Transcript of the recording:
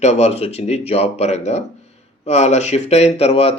అవ్వాల్సి వచ్చింది జాబ్ పరంగా. అలా షిఫ్ట్ అయిన తర్వాత.